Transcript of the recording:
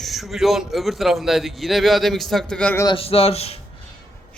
Şu bloğun öbür tarafındaydık. Yine bir ADMX taktık arkadaşlar.